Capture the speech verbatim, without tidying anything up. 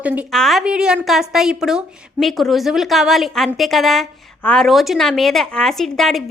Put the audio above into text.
ఆ వీడియోని కాస్త ఇప్పుడు మీకు రుజువులు కావాలి అంతే కదా. ఆ రోజు నా మీద యాసిడ్ దాడి.